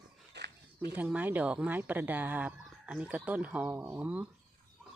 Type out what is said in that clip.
มีทั้งไม้ดอกไม้ประดับ อันนี้ก็ต้นหอม